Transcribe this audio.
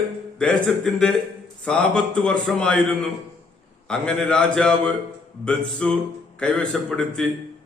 ദേശത്തിന്റെ സാബത്ത് വർഷമായിരുന്നു. അങ്ങനെ രാജാവ് ബെത്സൂർ കൈവശപ്പെടുത്തി.